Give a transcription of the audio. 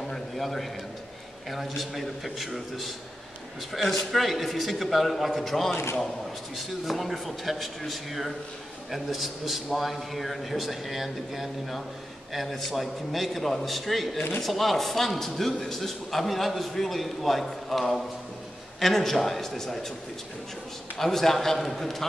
In the other hand, and I just made a picture of this. It's great if you think about it like a drawing almost. You see the wonderful textures here, and this line here, and here's a hand again, you know, and it's like you make it on the street, and it's a lot of fun to do this. I mean, I was really like energized as I took these pictures. I was out having a good time.